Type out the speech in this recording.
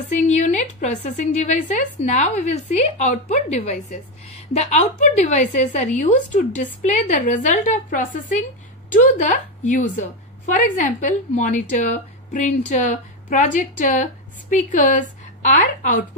Processing unit, processing devices. Now we will see output devices. The output devices are used to display the result of processing to the user. For example, monitor, printer, projector, speakers are output.